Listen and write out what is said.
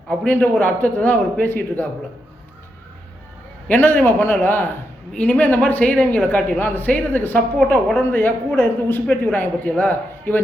அப்படின்ற ஒரு அர்த்தத்தை தான் அவர் பேசிகிட்டு இருக்காப்புல. என்ன தெரியுமா பண்ணலாம்? இனிமேல் இந்த மாதிரி செய்கிறவங்களை காட்டிலும் அந்த செய்கிறதுக்கு சப்போர்ட்டாக உடந்தையாக கூட இருந்து உசுப்பேத்தி விடுறாங்க பற்றியெல்லாம் இவன்.